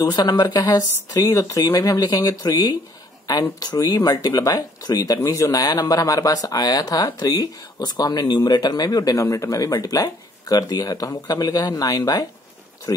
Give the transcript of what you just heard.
दूसरा नंबर क्या है 3, तो 3 में भी हम लिखेंगे 3 and 3 multiply by 3। That means जो नया नंबर हमारे पास आया था 3, उसको हमने न्यूमरेटर में भी और डिनोमिनेटर में भी मल्टीप्लाई कर दिया है, तो हमको क्या मिल गया है 9/3।